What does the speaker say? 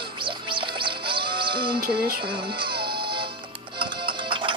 Into this room.